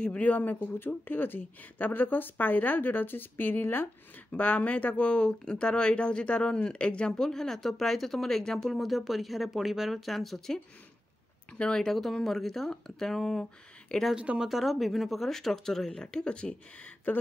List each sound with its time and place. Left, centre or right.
0.0 s speech: left
4.3 s speech: left
14.1 s speech: right
14.4 s speech: centre